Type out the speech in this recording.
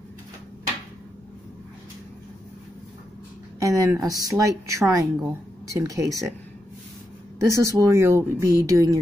And then a slight triangle to encase it. This is where you'll be doing your